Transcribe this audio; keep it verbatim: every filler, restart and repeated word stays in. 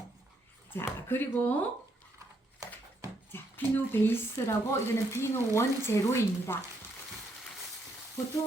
자, 그리고 자, 비누 베이스라고 이거는 비누 원재료입니다. 보통.